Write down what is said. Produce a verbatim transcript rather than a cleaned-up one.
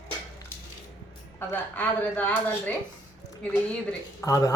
ಅದ ಆದ್ರೆ ಇದು ಆದಲ್ರಿ, ಇದು ಈದ್ರಿ. ಅದು.